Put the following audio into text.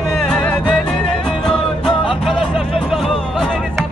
Arkadaşlar çok.